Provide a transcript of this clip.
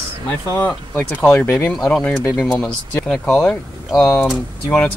My phone like to call your baby. I don't know your baby mama's. Can I call her? Do you want to?